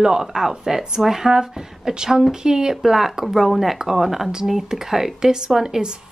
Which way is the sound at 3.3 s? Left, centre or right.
Centre.